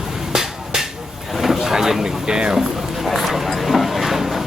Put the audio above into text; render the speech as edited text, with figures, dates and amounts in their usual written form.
ชาเย็นหนึ่งแก้ว